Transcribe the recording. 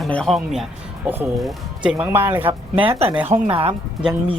ในห้องเนี่ย โอ้โห เจ๋งมาก ๆ เลยครับ แม้แต่ในห้องน้ำยังมี